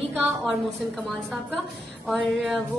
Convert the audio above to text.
का और मोहसिन कमाल साहब का, और वो।